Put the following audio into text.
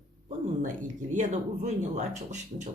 Bununla ilgili ya da uzun yıllar çalıştın.